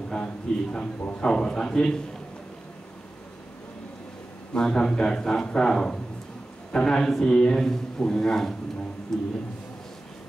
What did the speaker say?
การที่ทำข้าวปลอดสารพิษ มาทำจากสามข้าว ทำนาอินทรีย์พูดง่ายๆทำนาอินทรีย์